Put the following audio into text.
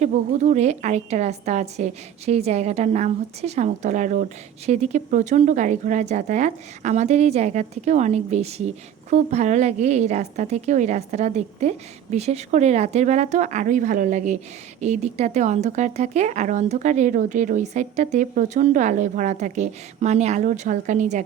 বহু দূরে আরেকটা রাস্তা আছে, সেই জায়গাটার নাম হচ্ছে শামুকতলা রোড। সেদিকে প্রচণ্ড গাড়ি ঘোড়ার যাতায়াত আমাদের এই জায়গার থেকেও অনেক বেশি। খুব ভালো লাগে এই রাস্তা থেকে ওই রাস্তাটা দেখতে, বিশেষ করে রাতের বেলা তো আরোই ভালো লাগে। এই দিকটাতে অন্ধকার থাকে, আর অন্ধকারে রোডের ওই সাইডটাতে প্রচণ্ড আলোয় ভরা থাকে, মানে আলোর ঝলকানি।